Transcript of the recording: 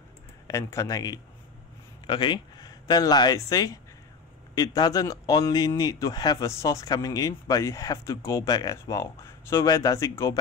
and connect it. Okay, then like I say, it doesn't only need to have a source coming in, but it have to go back as well. So where does it go back?